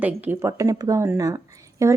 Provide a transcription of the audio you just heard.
తగ్గి పొట్ట నొప్పిగా ఉన్న.